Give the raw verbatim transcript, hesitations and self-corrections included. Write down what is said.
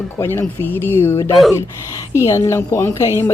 Pagkuha niya ng video dahil yan lang po ang kaya.